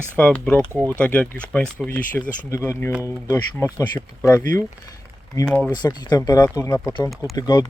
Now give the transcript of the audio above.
Państwa, brokuł, tak jak już Państwo widzieliście w zeszłym tygodniu, dość mocno się poprawił. Mimo wysokich temperatur na początku tygodnia.